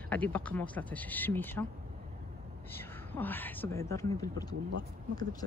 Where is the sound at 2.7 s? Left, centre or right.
Centre.